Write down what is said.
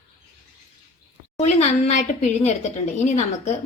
പുളി നന്നായിട്ട് പിഴിഞ്ഞെടുത്തിട്ടുണ്ട്. ഇനി നമുക്ക്